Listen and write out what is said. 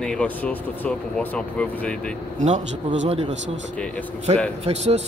Des ressources, tout ça, pour voir si on pouvait vous aider. Non, j'ai pas besoin des ressources. OK. Est-ce que vous Fait que ça,